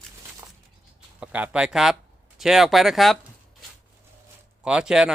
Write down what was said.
ประกาศไปครับ แชร์ออกไปนะครับ ขอแชร์หน่อย